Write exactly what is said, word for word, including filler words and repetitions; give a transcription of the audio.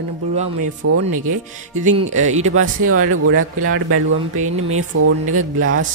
පුළුවන් මේ ෆෝන් එකේ. ඉතින් ඊට පස්සේ ඔයාලට ගොඩක් වෙලාවට බැලුවම පේන්නේ මේ ෆෝන් එක ග්ලාස්.